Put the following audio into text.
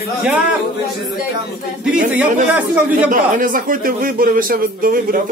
Дивіться, я пояснював людям так. Да, ви не заходьте в вибори, ви ще до виборів.